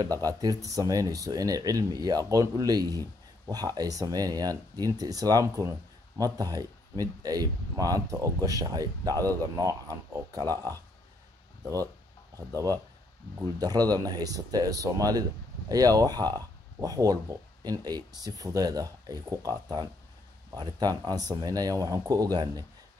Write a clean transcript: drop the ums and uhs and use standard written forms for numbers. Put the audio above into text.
Dhakhaatiirta sameynayso inay cilmi iyo aqoon u leeyihiin waxa ay sameynayaan. Diinta Islaamkuna ma tahay mid ay maanta ogoshahay dhacdada noocan oo kale ah? Haddaba guuldaradana haysata ee Soomaalida ayaa waxaa ah wax walbo in ay si fudeed ah ay ku qaataan. Baaritaan aan sameynay ayaan waxaan ku ogaanay.